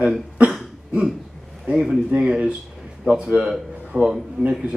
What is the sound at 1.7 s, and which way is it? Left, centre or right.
Speech, centre.